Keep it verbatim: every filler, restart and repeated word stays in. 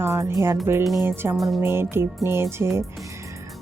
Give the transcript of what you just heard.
আর hair belt নিয়েছে আমার মেয়ে, টিপ নিয়েছে।